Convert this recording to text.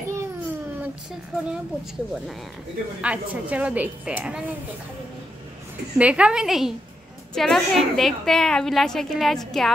मुझसे थोड़ी ना पूछ के बनाया। अच्छा चलो देखते हैं। मैंने देखा भी नहीं। देखा भी नहीं? चलो फिर देखते हैं अभिलाषा के लिए आज क्या।